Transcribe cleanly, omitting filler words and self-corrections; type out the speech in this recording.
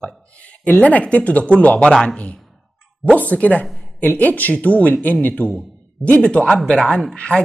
طيب اللي أنا كتبته ده كله عبارة عن إيه؟ بص كده، ال H2 وال N2 دي بتعبر عن حاجة.